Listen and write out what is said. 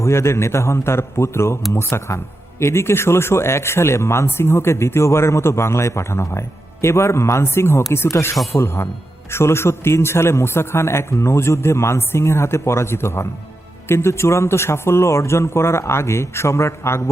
ভূঁইয়াদের নেতা হন তার পুত্র মুসা খান। এদিকে 1601 সালে মানসিংহকে দ্বিতীয়বারের মতো বাংলায় পাঠানো হয়। এবার মানসিংহ কিছুটা সফল হন। 1603 সালে মুসা খান এক নৌযুদ্ধে মানসিংহের হাতে পরাজিত হন। কিন্তু চূড়ান্ত সাফল্য অর্জন করার আগে সম্রাট আকবর।